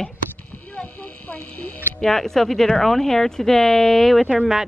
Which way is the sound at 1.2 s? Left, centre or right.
Left.